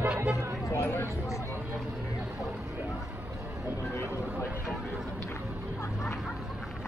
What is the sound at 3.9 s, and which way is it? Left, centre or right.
Speech, left.